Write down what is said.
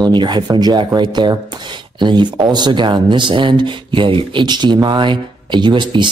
Millimeter headphone jack right there. And then you've also got on this end, you have your HDMI, a USB.